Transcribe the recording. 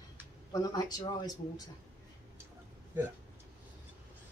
One that makes your eyes water. Yeah.